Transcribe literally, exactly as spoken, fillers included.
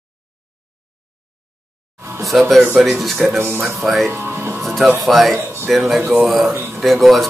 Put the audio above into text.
What's up, everybody? Just got done with my fight. It was a tough fight. Didn't let go. Uh, didn't go as